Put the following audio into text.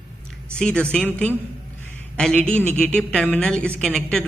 See the same thing. LED negative terminal is connected